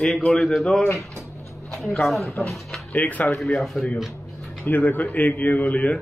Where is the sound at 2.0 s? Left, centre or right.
Centre.